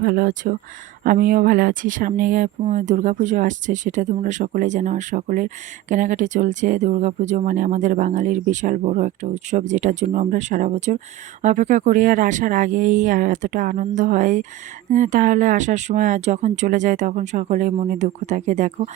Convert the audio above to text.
ভালো আছো। আমিও ভালো আছি। সামনে দুর্গাপুজো আসছে, সেটা তোমরা সকলে জানো। আর সকলের কেনাকাটি চলছে। দুর্গাপুজো মানে আমাদের বাঙালির বিশাল বড় একটা উৎসব, যেটার জন্য আমরা সারা বছর অপেক্ষা করি। আর আসার আগেই এতটা আনন্দ হয়, তাহলে আসার সময় আর যখন চলে যায় তখন সকলের মনে দুঃখ থাকে। দেখো।